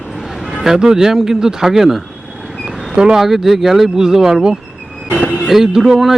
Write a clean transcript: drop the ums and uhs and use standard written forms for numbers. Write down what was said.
এত জ্যাম কিন্তু থাকে না। চলো আগে যে গেলেই বুঝতে পারবো। এই দুটো মনে হয়।